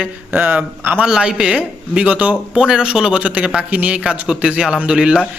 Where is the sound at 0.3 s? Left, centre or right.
Right.